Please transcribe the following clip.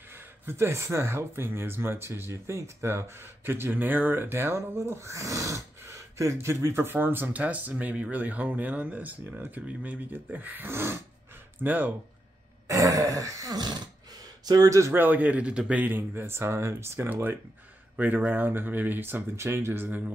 But that's not helping as much as you think, though. Could you narrow it down a little? Could we perform some tests and maybe really hone in on this? You know, could we maybe get there? No. So we're just relegated to debating this, huh? I'm just gonna like wait around and maybe something changes and then